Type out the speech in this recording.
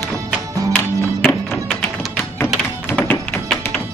(no speech)